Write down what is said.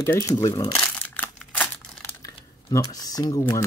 Negation, believe it or not. Not a single one.